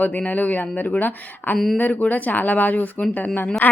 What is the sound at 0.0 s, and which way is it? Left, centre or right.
A woman's voice, left.